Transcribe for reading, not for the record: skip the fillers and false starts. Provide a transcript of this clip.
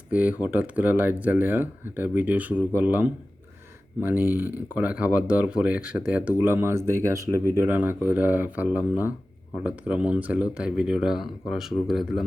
আজকে হঠাৎ করে লাইট জ্বালিয়া একটা ভিডিও শুরু করলাম। মানে কড়া খাবার দেওয়ার পরে একসাথে এতগুলা মাছ দেখে আসলে ভিডিওটা না করে পারলাম না। হঠাৎ করে মন ছিল, তাই ভিডিওটা করা শুরু করে দিলাম।